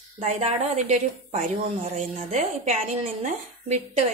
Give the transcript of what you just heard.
ഇതാണ് അതിന്റെ ഒരു പരുവെന്ന് പറയുന്നത്. ഈ പാനിൽ നിന്ന് വിട്ട്.